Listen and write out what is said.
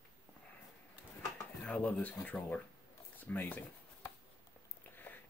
I love this controller. It's amazing.